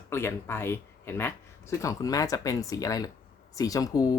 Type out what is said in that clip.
เปลี่ยนไปเห็นไหมชุดของคุณแม่จะเป็นสีอะไรเลยสีชมพู